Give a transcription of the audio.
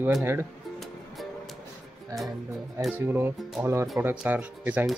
Dual head, and as you know, all our products are designed.